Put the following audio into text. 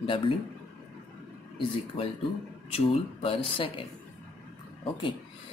W is equal to joule per second. Okay.